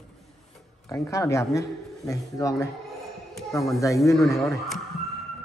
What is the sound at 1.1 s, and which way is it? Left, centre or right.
Speech, centre.